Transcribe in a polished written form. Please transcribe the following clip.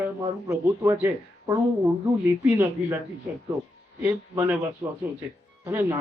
મારું પ્રભુત્વ છે, પણ હું ઉર્દુ લિપિ નથી લખી શકતો, એ મને વસવસો છે. અને.